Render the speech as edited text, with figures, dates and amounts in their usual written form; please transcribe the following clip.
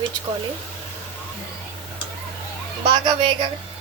వేయించుకోవాలి. బాగా.